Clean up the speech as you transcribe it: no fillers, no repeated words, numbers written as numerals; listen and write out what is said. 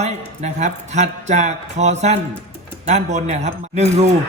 นะครับ ถัดจากคอสั้นด้านบนเนี่ยครับ1รู